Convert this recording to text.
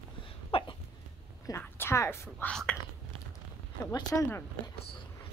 Wait, I'm not tired from walking. What's under this?